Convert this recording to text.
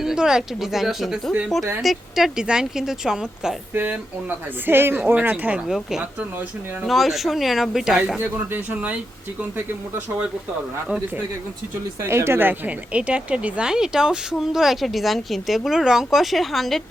সুন্দর একটা ডিজাইন কিন্তু, প্রত্যেকটা ডিজাইন কিন্তু চমৎকার। সেম ওড়না থাকবে, সেম ওড়না থাকবে, ওকে। মাত্র 999 999 টাকা। সাইজ নিয়ে কোনো টেনশন নাই, চিকন থেকে মোটা সবাই পড়তে পারবেন। 38 থেকে একদম 46 সাইজ। এইটা দেখেন, এটা একটা ডিজাইন, এটাও সুন্দর একটা ডিজাইন কিন্তু। এগুলো রং কষের 100।